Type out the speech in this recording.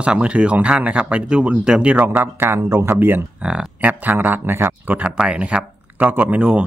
ศัพท์มือถือของท่านนะครับ ไปที่ตู้บุญเติมที่รองรับการลงทะเบียน แอปทางรัฐนะครับ กดถัดไปนะครับ ก็กดเมนู